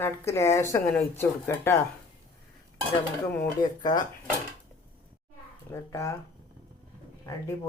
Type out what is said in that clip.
നടുക്ക് ലേശം ഇങ്ങനെ ഒഴിച്ച് കൊടുക്കട്ടാ. അത് നമുക്ക് മൂടി വെക്കാം. എന്നിട്ടാ അടിപൊളി.